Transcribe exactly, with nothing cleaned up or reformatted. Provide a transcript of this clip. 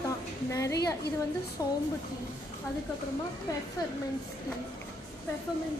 தான் நிறைய. இது வந்து சோம்பு டீ, அதுக்கப்புறமா பெப்பர்மெண்ட்ஸ் டீ, பெப்பர்மெண்ட்.